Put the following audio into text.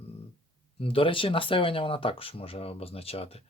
До речі, населення вона також може обозначати.